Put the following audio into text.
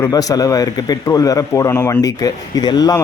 ரூபாய் செலவாயிருக்கு. பெட்ரோல் வேறு போடணும் வண்டிக்கு. இதெல்லாம்.